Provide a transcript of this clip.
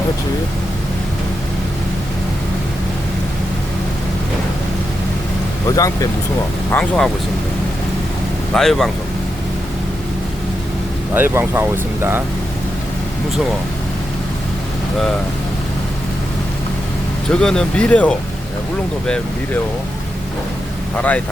그렇지. 어장배 무성어 방송하고 있습니다. 라이브 방송. 라이브 방송하고 있습니다. 무성어. 저거는 미래호. 울릉도 배 미래호. 다라이.